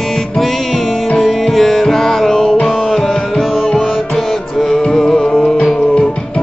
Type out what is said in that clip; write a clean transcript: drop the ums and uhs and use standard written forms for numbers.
Gleaming, and I don't wanna know what to do.